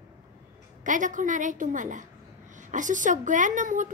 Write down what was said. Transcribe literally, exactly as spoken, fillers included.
काय दाखवणार आहे तुम्हाला? असं सगळ्यांना मोठ.